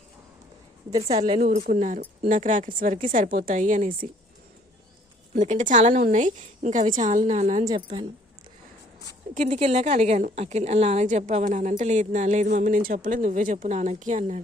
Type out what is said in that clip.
ఇద్దరు సర్లేని ఊరుకున్నారు, నా క్రాకర్స్ వరకు సరిపోతాయి అనేసి. ఎందుకంటే చాలానే ఉన్నాయి, ఇంకా అవి చాలా నాన్న అని చెప్పాను. కిందికి వెళ్ళాక అడిగాను అఖిల్, నాన్నకి చెప్పావా నాన్న అంటే, లేదు మమ్మీ నేను చెప్పలేదు, నువ్వే చెప్పు నాన్నకి అన్నాడు.